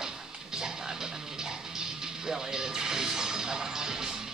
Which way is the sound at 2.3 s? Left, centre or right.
Centre.